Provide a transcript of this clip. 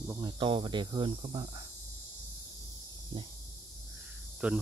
Bông này to và đẹp hơn các bạn. Này. Chuẩn.